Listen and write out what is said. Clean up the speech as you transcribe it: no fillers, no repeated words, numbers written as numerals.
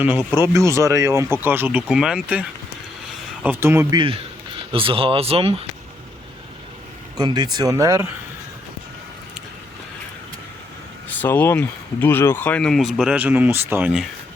Пробігу. Зараз я вам покажу документи. Автомобіль з газом, кондиціонер. Салон в дуже охайному збереженому стані.